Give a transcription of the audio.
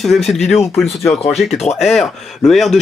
Si vous aimez cette vidéo, vous pouvez nous soutenir encourager avec les 3 R. Le R de